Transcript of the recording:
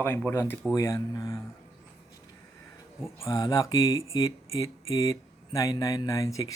Napaka-importante po yan. Lucky 888 9996.